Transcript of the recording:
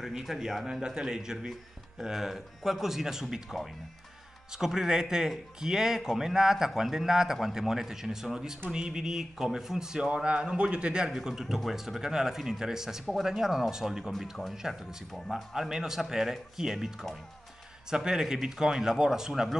In italiano e andate a leggervi qualcosina su Bitcoin. Scoprirete chi è, come è nata, quando è nata, quante monete ce ne sono disponibili, come funziona. Non voglio tediarvi con tutto questo, perché a noi alla fine interessa, si può guadagnare o no soldi con Bitcoin? Certo che si può, ma almeno sapere chi è Bitcoin. Sapere che Bitcoin lavora su una